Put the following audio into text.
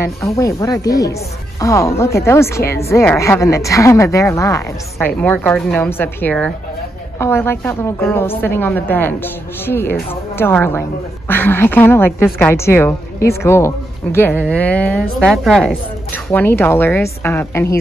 And oh wait, what are these? Oh, look at those kids. They are having the time of their lives. All right, more garden gnomes up here. Oh, I like that little girl sitting on the bench. She is darling. I kind of like this guy too. He's cool. Guess that price. $20, and he's